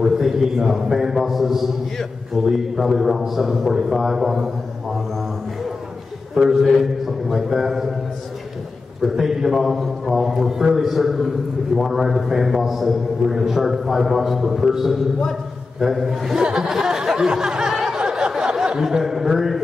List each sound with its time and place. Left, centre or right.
0.0 s a man's voice: centre
6.3 s a man's voice: centre
9.0 s a man's voice: centre
16.3 s a sound: centre